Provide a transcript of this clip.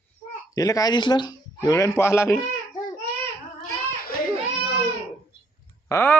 याला काय दिसलं एवढ्यानं पाहा लागलं? हा.